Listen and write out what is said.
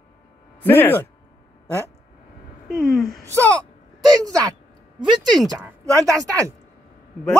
Serious? Million. Eh? So things that vichinja, you understand? But